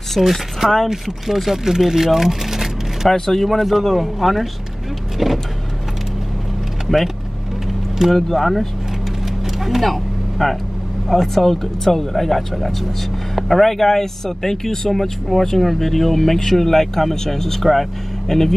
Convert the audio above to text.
So it's time to close up the video. All right, so you want to do the honors? May? You want to do the honors? No. All right. Oh, it's all good. It's all good. I got you. I got you. I got you. All right, guys. So thank you so much for watching our video. Make sure to like, comment, share, and subscribe. And if you